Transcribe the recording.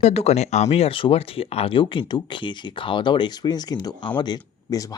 দোকানে আমি আর সুভারতী আগেও কিন্তু খেয়েছি, খাওয়া দাওয়ার এক্সপিরিয়েন্স কিন্তু আমাদের বেশ।